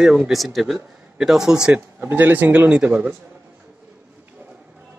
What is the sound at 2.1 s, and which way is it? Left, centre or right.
Speech, right.